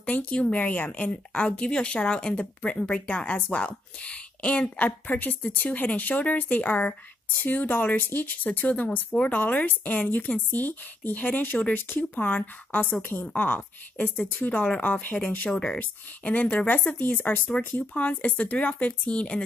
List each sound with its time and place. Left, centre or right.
0.0 s a woman's voice: left
18.0 s speech: left